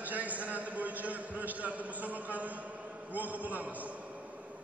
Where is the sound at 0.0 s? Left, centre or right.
Right.